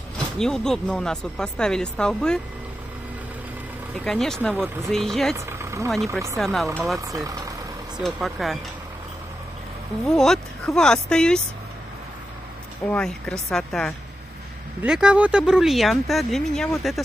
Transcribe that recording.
Неудобно у нас. Вот поставили столбы. И, конечно, вот заезжать. Ну, они профессионалы, молодцы. Все, пока. Вот, хвастаюсь. Ой, красота. Для кого-то бриллианта, для меня вот это.